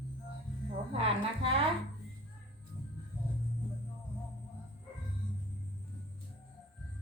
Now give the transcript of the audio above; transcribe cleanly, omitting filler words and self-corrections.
เผาถ่านนะคะ